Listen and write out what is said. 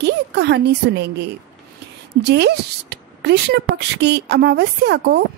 की कहानी सुनेंगे। ज्येष्ठ कृष्ण पक्ष की अमावस्या को